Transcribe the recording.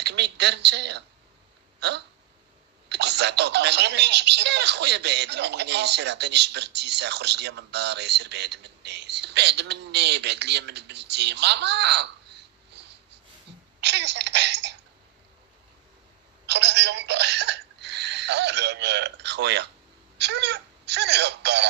ما يدار نتايا، ها داك الزعطوط ما عندك. منين جبتي؟ يا خويا بعد مني، سير عطيني شبر اتساع، خرج ليا من داري، سير بعد مني، سير بعد مني، بعد ليا من بنتي ماما. خرج ليا من داري. لا ما خويا. فين هي الدار؟